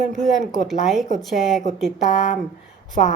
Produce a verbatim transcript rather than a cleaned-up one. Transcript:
พื่อนๆ กดไลค์ กดแชร์ กดติดตาม ฝาก